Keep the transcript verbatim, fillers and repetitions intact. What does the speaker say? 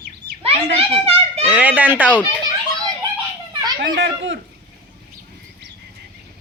Pandharpur. Vedant out. Pandharpur.